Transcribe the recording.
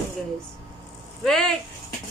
Guys. Wait!